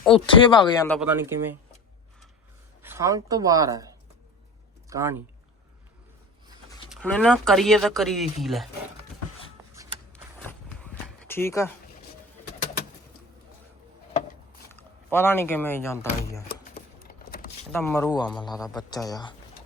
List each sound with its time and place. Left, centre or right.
0.1 s speech: centre
0.9 s speech: centre
2.8 s speech: centre
4.9 s speech: centre
6.9 s speech: centre
10.8 s a sound: centre
14.7 s speech: centre
16.7 s a sound: left
17.7 s speech: centre